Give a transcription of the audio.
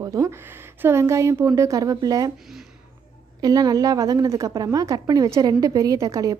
போதும். ஸோ வெங்காயம், பூண்டு, கருவேப்பிலை எல்லாம் நல்லா வதங்கினதுக்கப்புறமா கட் பண்ணி வச்ச 2 பெரிய தக்காளியை.